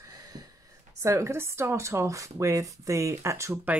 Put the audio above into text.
So I'm going to start off with the actual base.